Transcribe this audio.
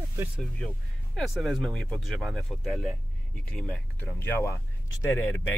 Ktoś sobie wziął. Ja sobie wezmę je podgrzewane fotele i klimę, którą działa. 4 airbagi.